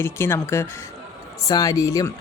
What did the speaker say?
നമുക്ക് സാരിയിലും.